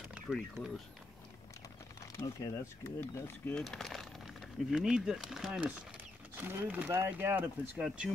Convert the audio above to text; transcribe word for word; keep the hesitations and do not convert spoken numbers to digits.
It's pretty close. Okay, that's good, that's good. If you need to kind of smooth the bag out, if it's got too